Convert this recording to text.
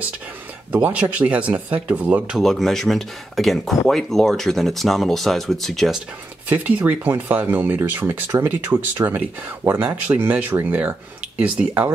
The watch actually has an effective lug-to-lug measurement, again, quite larger than its nominal size would suggest, 53.5 millimeters from extremity to extremity. What I'm actually measuring there is the outer